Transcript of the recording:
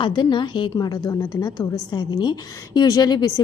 ಅದನ್ನು ಹೇಗೆ ಮಾಡೋದು ಅನ್ನೋದನ್ನು ತೋರಿಸ್ತಾ ಇದ್ದೀನಿ. ಯೂಶ್ವಲಿ ಬಿಸಿ.